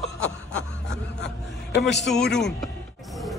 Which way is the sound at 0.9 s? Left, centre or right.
Left.